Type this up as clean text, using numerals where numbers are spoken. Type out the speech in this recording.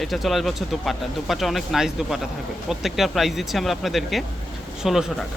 এটা চলে আসবে হচ্ছে দোপাট্টা। দোপাট্টা অনেক নাইস দোপাট্টা থাকবে। প্রত্যেকটার প্রাইস দিচ্ছি আমরা আপনাদেরকে 1600 টাকা।